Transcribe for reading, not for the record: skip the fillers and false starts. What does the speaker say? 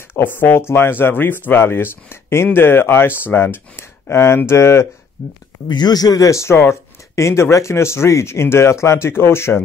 of fault lines and rift valleys in the Iceland. And usually they start in the Reykjanes Ridge in the Atlantic Ocean.